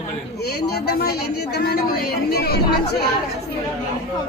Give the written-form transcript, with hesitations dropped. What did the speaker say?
ఏం చేద్దామా ఏం చేద్దామని ఎన్ని రోజుల నుంచి.